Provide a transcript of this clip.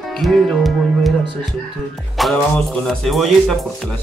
Quiero volver a ser soltero. Ahora vamos con la cebollita, porque la